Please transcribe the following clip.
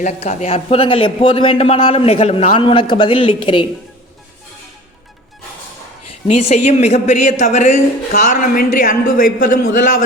இழக்காதே. அற்புதங்கள் எப்போது வேண்டுமானாலும் நிகழும். நான் உனக்கு பதிலளிக்கிறேன். நீ செய்யும் மிகப்பெரிய தவறு காரணமின்றி அன்பு வைப்பது முதலாவது.